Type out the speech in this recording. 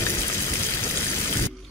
(no speech)